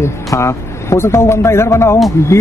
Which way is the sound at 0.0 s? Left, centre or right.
Left.